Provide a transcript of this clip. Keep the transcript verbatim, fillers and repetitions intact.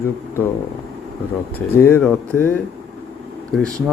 যুক্ত রথে, যে রথে কৃষ্ণ।